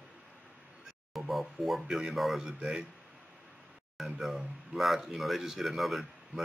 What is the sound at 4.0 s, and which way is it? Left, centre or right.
Speech, centre.